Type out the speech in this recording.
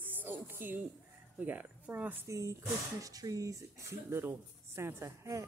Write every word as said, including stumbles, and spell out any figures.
So cute. We got Frosty, Christmas trees, cute little Santa hat.